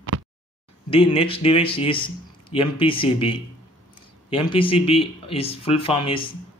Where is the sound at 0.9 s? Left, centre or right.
Centre.